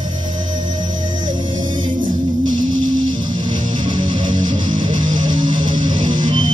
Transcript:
(no speech)